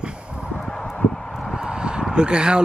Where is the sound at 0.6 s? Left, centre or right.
Centre.